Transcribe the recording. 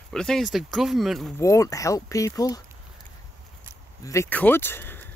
But the thing is, the government won't help people. They could.